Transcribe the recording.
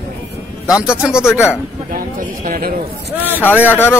দাম চাচ্ছেন কত এটা? দাম চাচ্ছি 18.5। 18.5।